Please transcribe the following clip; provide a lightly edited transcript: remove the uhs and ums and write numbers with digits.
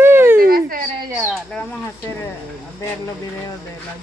Va a hacer ella, le vamos a hacer ver los videos de la.